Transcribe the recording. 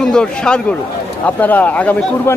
সুন্দর ষাঁড় গরু। আপনারা আগামী কুরবানি।